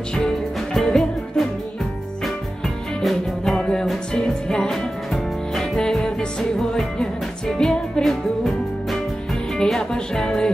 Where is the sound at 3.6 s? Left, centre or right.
Centre.